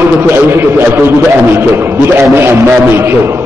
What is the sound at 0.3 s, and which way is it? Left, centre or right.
Speech, right.